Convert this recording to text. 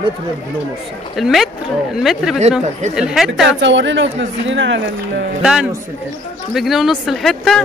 المتر بجنيه ونص. المتر بجنيه. الحتة. تصورينا وتنزلينا على استنى. بجنيه ونص الحتة.